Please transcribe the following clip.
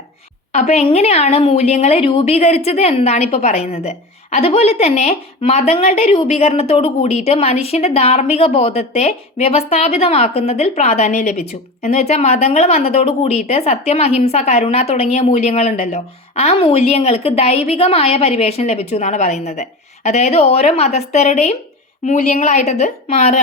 അപ്പോൾ എങ്ങനെയാണ് മൂല്യങ്ങളെ രൂപീകരിച്ചത് എന്നാണ് ഇപ്പോൾ പറയുന്നത്. അതുപോലെ തന്നെ മതങ്ങളുടെ രൂപീകരണത്തോട് കൂടിയിട്ട് മനുഷ്യന്റെ ധാർമ്മിക ബോധത്തെ വ്യവസ്ഥാപിതമാക്കുന്നതിൽ പ്രാധാന്യം ലഭിച്ചു. എന്ന് വെച്ചാൽ മതങ്ങൾ വന്നതോട് കൂടിയിട്ട് സത്യം, അഹിംസ, കരുണ തുടങ്ങിയ മൂല്യങ്ങളുണ്ടല്ലോ, ആ മൂല്യങ്ങൾക്ക് ദൈവികമായ പരിവേഷം ലഭിച്ചു എന്നാണ് പറയുന്നത്. അതായത് ഓരോ മതസ്ഥരുടെയും മൂല്യങ്ങളായിട്ടത് മാറുക.